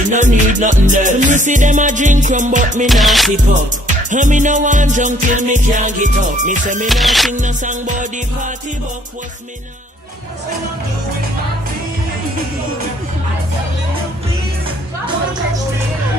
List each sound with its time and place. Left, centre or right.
0.1 s music: right
2.9 s music: centre
3.8 s music: right
6.9 s music: centre
7.3 s music: right